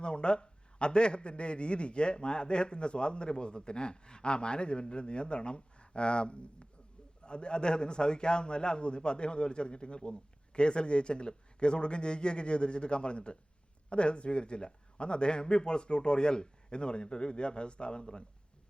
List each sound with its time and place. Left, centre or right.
0.0 s a man's voice: left